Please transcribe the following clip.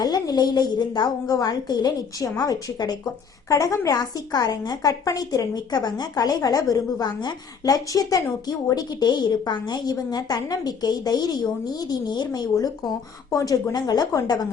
நல்ல நிலையில இருந்தா உங்க வாழ்க்கையில நிச்சயமா வெற்றி கிடைக்கும். கடகம் ராசிக்காரங்க கற்பனை திறன் மிக்கவங்க, கலைகளை விரும்புவாங்க, லட்சியத்தை நோக்கி ஓடிக்கிட்டே இருப்பாங்க. இவங்க தன்னம்பிக்கை, தைரியம், நீதி, நேர்மை, ஒழுக்கம் போன்ற குணங்களை கொண்டவங்க.